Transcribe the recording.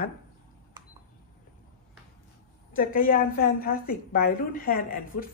จักรยานแฟนตาสติกไบค์รุ่น Hand and Foot.